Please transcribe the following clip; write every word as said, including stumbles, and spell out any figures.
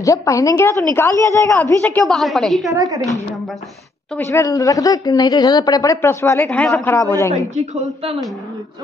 जब पहनेंगे ना तो निकाल लिया जाएगा, अभी से क्यों बाहर पड़े? करा करेंगे हम बस। तुम इसमें रख दो, नहीं तो इधर पड़े पड़े प्रेस वाले हैं सब खराब हो जाएंगे। खोलता नहीं।